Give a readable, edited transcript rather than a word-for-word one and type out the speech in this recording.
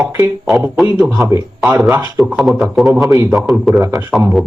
পক্ষে অবৈধভাবে আর রাষ্ট্র ক্ষমতা কোনোভাবেই দখল করে রাখা সম্ভব।